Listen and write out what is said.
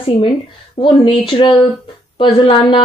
Cement वो natural पजलाना।